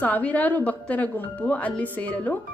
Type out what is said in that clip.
ಸಾವಿರಾರು ಭಕ್ತರ ಗುಂಪು ಅಲ್ಲಿ ಸೇರಲು.